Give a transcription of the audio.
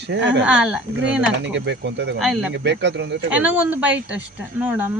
ಅಲ್ಲ, ಗ್ರೀನ್. ನನಗೆ ಬೇಕು ಅಂತ ತಗೊಂಡು, ನಿಮಗೆ ಬೇಕಾದ್ರೂ ಒಂದು ತಗೊಳ್ಳಿ. ನನಗೊಂದು ಬೈಟ್ ಅಷ್ಟೇ, ನೋಡಮ್ಮ.